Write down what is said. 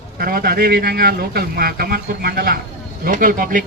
తర్వాత అదేవిధంగా లోకల్ కమాన్పూర్ మండల లోకల్ పబ్లిక్.